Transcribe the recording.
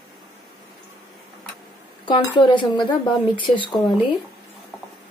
Cornflour వేసాం కదా, బాగా మిక్స్ చేసుకోవాలి.